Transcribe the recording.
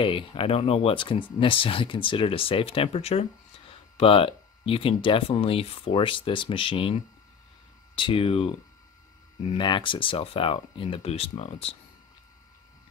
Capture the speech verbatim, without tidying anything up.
I don't know what's con- necessarily considered a safe temperature, but you can definitely force this machine to max itself out in the boost modes.